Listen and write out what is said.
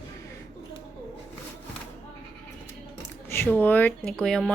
Short ni Kuya.